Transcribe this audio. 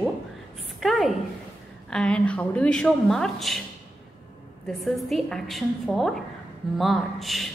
Sky. And how do we show march? This is the action for march.